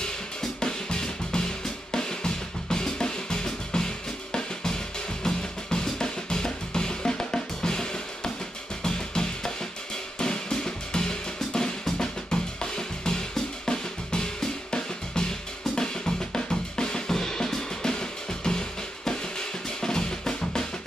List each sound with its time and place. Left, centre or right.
0.6 s music: left
1.9 s drum: left
8.8 s music: left
10.1 s drum: left
16.3 s drum kit: left
17.9 s drum: left